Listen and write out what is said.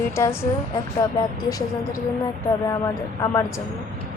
দুইটা আছে, একটা হবে আত্মীয় স্বজনদের জন্য, একটা হবে আমার জন্য।